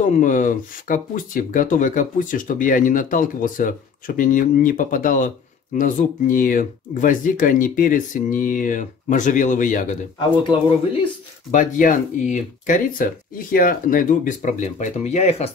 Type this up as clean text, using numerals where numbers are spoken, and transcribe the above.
В капусте, в готовой капусте, чтобы я не наталкивался, чтобы мне не попадало на зуб ни гвоздика, ни перец, ни можжевеловые ягоды. А вот лавровый лист, бадьян и корица, их я найду без проблем. Поэтому я их